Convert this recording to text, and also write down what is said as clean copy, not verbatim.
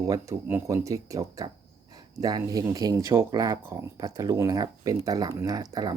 วัตถุมงคลที่เกี่ยวกับ ด้านเฮงเฮงโชคลาภของพัทลุงนะครับ เป็นตะหล่ำนะตะหล่ำ